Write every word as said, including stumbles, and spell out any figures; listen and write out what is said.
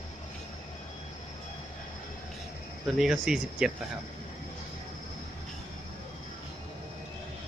ตัวนี้ก็ สี่สิบเจ็ด นะครับ